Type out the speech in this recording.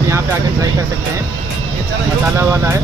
यहाँ पे आकर ट्राई कर सकते हैं, मसाला वाला है।